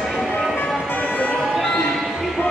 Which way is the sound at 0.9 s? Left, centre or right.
Left.